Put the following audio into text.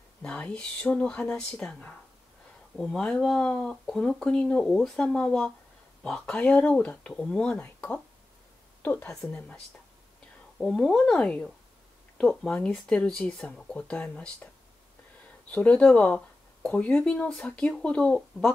内緒の話だが、お前はこの国の王様はバカ野郎だと思わないか？と尋ねました。思わないよ、とマギステルじいさんは答えました。それでは小指の先ほどば